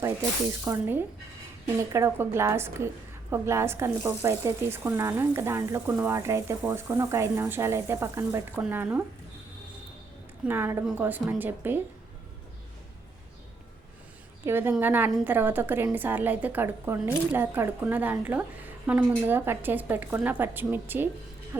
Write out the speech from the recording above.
అయితే తీసుకోండి. నేను ఇక్కడ ఒక గ్లాస్ కందిపప్పు అయితే తీసుకున్నాను. ఇంకా దాంట్లో కొన్ని వాటర్ అయితే పోసుకొని ఒక 5 నిమిషాలు అయితే పక్కన పెట్టుకున్నాను నానడం కోసం అని చెప్పి. ఈ విధంగా నానిన తర్వాత ఒక 2 సార్లు అయితే కడుక్కోండి. ఇలా కడుక్కున్న దాంట్లో మనం ముందుగా కట్ చేసి పెట్టుకున్న పచ్చిమిర్చి,